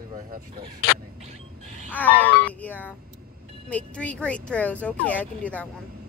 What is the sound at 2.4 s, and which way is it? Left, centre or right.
Music, centre.